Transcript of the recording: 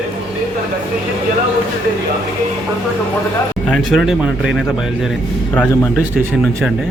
And చూడండి, మన train అయితే బయలుదేరింది రాజమండ్రి స్టేషన్ నుంచి అండి.